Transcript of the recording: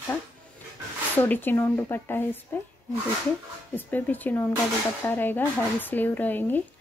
Sorry chinon दुपट्टा है इस पर। देखिए इस पर भी चिनोन का दुपट्टा रहेगा, हैवी स्लीव रहेंगी।